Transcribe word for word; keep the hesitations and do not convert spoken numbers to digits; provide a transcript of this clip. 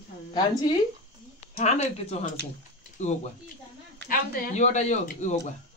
कान्छी खान त्यो चोखान चाहिँ उयो एउटा यो उयो।